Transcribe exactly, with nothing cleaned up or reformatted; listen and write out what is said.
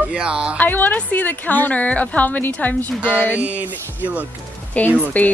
Yeah. I want to see the counter of how many times you did. I mean, you look good. Thanks, you look babe.